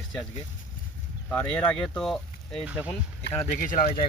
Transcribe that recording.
এসেছি আজকে। তার এর আগে তো এই দেখুন এখানে দেখিয়েছিলাম এই জায়গা।